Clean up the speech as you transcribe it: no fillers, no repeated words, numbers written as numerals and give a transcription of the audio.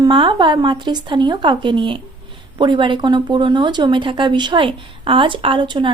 মা বা মাতৃস্থানীয় কাউকে নিয়ে। পরিবারে কোনো পুরনো জমে থাকা বিষয় আজ আলোচনার।